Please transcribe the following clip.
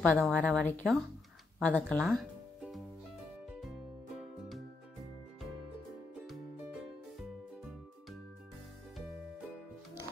பதம் வர வரைக்கும் வதக்கலாம்.